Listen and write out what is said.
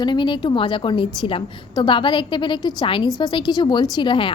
দুজনে মিলে একটু মজা করে নিচ্ছিলাম। তো বাবা দেখতে পেলে একটু চাইনিজ ভাষায় কিছু বলছিল, হ্যাঁ।